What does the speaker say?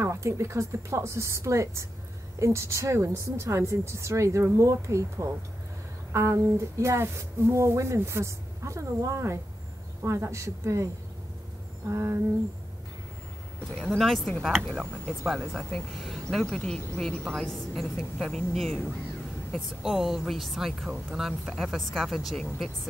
I think because the plots are split into two and sometimes into three, there are more people and yeah, more women for us. I don't know why that should be. And the nice thing about the allotment as well is I think nobody really buys anything very new. It's all recycled, and I'm forever scavenging bits.